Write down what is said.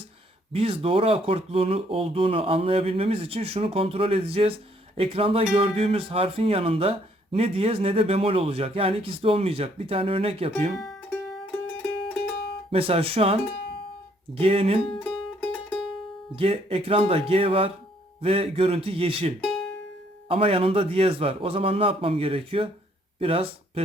Biz doğru akortluğunu olduğunu anlayabilmemiz için şunu kontrol edeceğiz. Ekranda gördüğümüz harfin yanında ne diyez ne de bemol olacak. Yani ikisi de olmayacak. Bir tane örnek yapayım. Mesela şu an Ekranda G var ve görüntü yeşil. Ama yanında diyez var. O zaman ne yapmam gerekiyor? Biraz